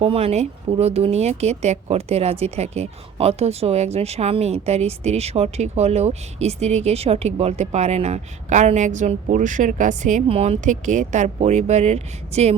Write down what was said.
অপমানে পুরো দুনিয়াকে ত্যাগ করতে রাজি থাকে। অথচ একজন স্বামী তার স্ত্রী সঠিক হলেও স্ত্রীকে সঠিক বলতে পারে না, কারণ একজন পুরুষের কাছে মন থেকে তার পরিবারের চেয়ে।